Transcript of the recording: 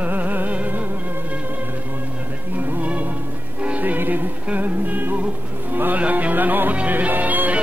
Perdón, me retiro, seguiré buscando a la que una noche.